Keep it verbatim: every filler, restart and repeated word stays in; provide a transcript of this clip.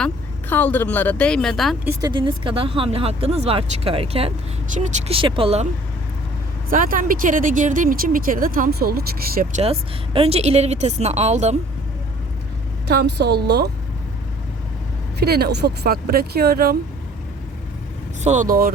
Kaldırımlara değmeden istediğiniz kadar hamle hakkınız var çıkarken. Şimdi çıkış yapalım. Zaten bir kere de girdiğim için bir kere de tam sollu çıkış yapacağız. Önce ileri vitesini aldım. Tam sollu. Freni ufak ufak bırakıyorum. Sola doğru.